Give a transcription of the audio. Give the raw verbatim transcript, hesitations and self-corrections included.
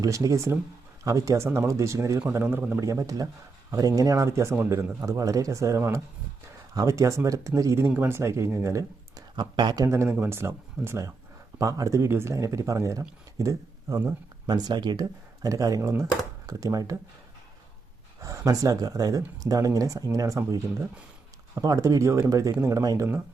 ഇംഗ്ലീഷിന്റെ കേസിലും ആ വ്യത്യാസം നമ്മൾ ഉദ്ദേശിക്കുന്ന രീതിയിൽ കൊണ്ടുവരണമെന്ന് നിർബന്ധം പിടിക്കാൻ പറ്റില്ല. അവരെങ്ങനെയാണ് ആ വ്യത്യാസം കൊണ്ടുവരുന്നത്, അത് വളരെ രസകരമാണ്. ആ വ്യത്യാസം വരുത്തുന്ന രീതി നിങ്ങൾക്ക് മനസ്സിലാക്കി കഴിഞ്ഞ് കഴിഞ്ഞാൽ ആ പാറ്റേൺ തന്നെ നിങ്ങൾക്ക് മനസ്സിലാവും. മനസ്സിലായോ? അപ്പോൾ അടുത്ത വീഡിയോസിൽ അതിനെപ്പറ്റി പറഞ്ഞുതരാം. ഇത് ഒന്ന് മനസ്സിലാക്കിയിട്ട് അതിന്റെ കാര്യങ്ങളൊന്ന് കൃത്യമായിട്ട് മനസ്സിലാക്കുക. അതായത് ഇതാണ് ഇങ്ങനെ ഇങ്ങനെയാണ് സംഭവിക്കുന്നത്. അപ്പോൾ അടുത്ത വീഡിയോ വരുമ്പോഴത്തേക്ക് നിങ്ങളുടെ മൈൻഡൊന്ന്.